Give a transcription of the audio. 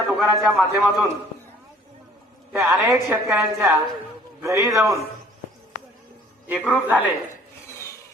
दुकानाच्या माध्यमातून ते अनेक शेतकऱ्यांच्या घरी जाऊन एकरूप झाले.